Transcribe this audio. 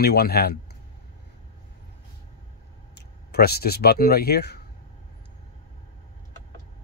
Only one hand. Press this button right here.